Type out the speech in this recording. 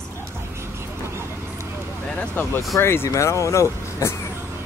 Man, that stuff look crazy, man. I don't know.